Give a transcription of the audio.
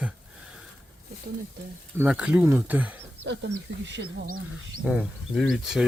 То не те. Наклюнуте. Та там їх тоді ще два вон ще. О, дивіться.